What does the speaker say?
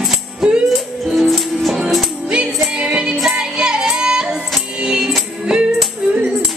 Ooh, ooh, ooh, is there anybody else here? Ooh.